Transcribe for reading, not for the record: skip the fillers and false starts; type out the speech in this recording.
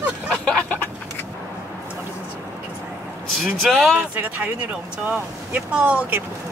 어린이집 교사예요. 진짜? 그래서 제가 다윤이를 엄청 예쁘게 보고.